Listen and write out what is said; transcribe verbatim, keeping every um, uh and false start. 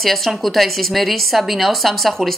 რომ ქუთაისის მერიის საბინაო სამსახურის.